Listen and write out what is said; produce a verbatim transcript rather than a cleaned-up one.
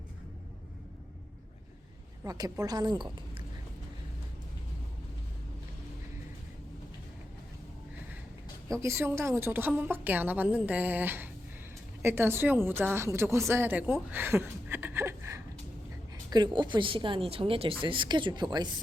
라켓볼 하는 것. 여기 수영장은 저도 한 번밖에 안 와봤는데 일단 수영 모자 무조건 써야 되고 그리고 오픈 시간이 정해져 있어요. 스케줄표가 있어.